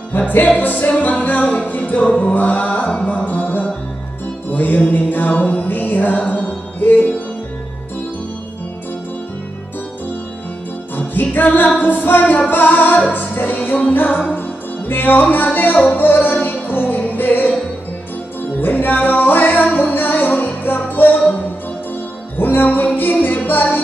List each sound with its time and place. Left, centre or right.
0.1 s music: left
2.0 s music: left
2.3 s music: left
11.0 s music: left
18.6 s music: left
22.4 s music: left